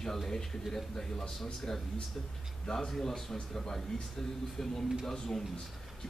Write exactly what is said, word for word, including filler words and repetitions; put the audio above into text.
Dialética direta da relação escravista, das relações trabalhistas e do fenômeno das O N Gs, que